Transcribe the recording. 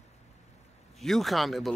You comment below.